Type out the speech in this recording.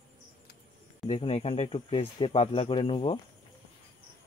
দেখুন এখানটা একটু প্রেস দিয়ে পাতলা করে নেব।